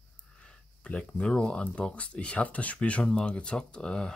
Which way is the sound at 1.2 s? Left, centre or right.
Centre.